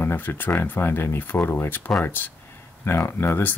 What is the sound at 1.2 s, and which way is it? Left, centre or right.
Speech, left.